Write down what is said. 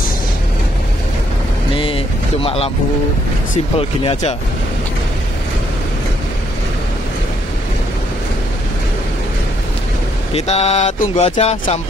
Ini cuma lampu simple gini aja. Kita tunggu aja sampai.